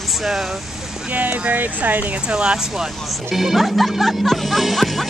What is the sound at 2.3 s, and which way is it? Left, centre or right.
Speech, centre.